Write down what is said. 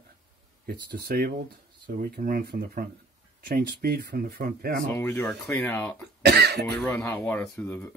It's disabled, so we can run from the front, change speed from the front panel. So when we do our clean out, when we run hot water through the